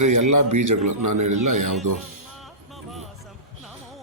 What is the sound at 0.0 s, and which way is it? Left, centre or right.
Speech, right.